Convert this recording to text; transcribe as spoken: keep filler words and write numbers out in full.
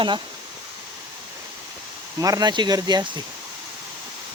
ना मरणाची गर्दी असते.